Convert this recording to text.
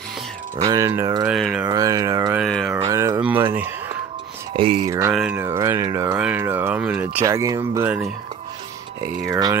Running up, running up, running up, running up, running up the money. Hey, running up, running up, running up. I'm in the track getting plenty. Hey, running.